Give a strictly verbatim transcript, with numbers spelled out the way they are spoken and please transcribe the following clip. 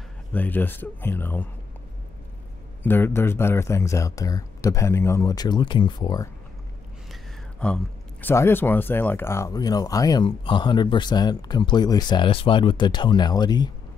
They just, you know, there there's better things out there depending on what you're looking for. Um, so I just wanna say, like, uh, you know, I am a hundred percent completely satisfied with the tonality.